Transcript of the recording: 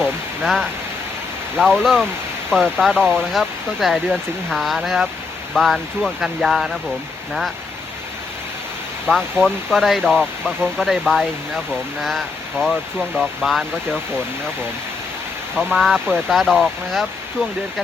ผมนะฮะ เราเริ่มเปิดตาดอกนะครับ ตั้งแต่เดือนสิงหานะครับ บานช่วงกันยานะผมนะ บางคนก็ได้ดอก บางคนก็ได้ใบนะครับผมนะฮะพอช่วงดอกบานก็เจอฝนนะครับผม พอมาเปิดตาดอกนะครับ ช่วงเดือนกัน